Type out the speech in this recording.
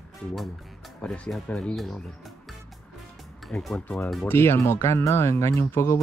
Y bueno, parecía al Peralillo, no, pero en cuanto al borde. Sí, al Mocán, ¿no? Engaña un poco.